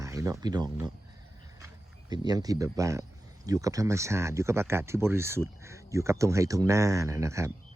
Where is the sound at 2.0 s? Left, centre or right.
Centre.